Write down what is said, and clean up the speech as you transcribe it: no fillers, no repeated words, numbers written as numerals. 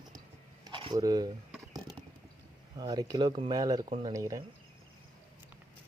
ஒரு 1/2 கிலோவுக்கு மேலே இருக்கும்னு நினைக்கிறேன்.